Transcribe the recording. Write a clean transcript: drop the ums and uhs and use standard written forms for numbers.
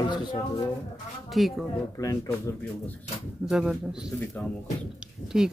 इसके साथ होगा। ठीक हो। और प्लेन ट्राउजर भी होगा इसके साथ। ज़बरदस्त। उससे भी काम होगा। ठीक।